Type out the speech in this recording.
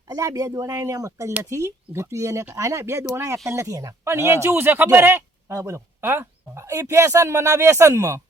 એટલે આ બે દોણા એને આમ અક્કલ નથી ગતું એને, આના બે દોણા અક્કલ નથી એના. પણ એ કેવું છે ખબર હે? હા, બોલો. હા, એ ફેશનમાં ના વ્યસનમાં.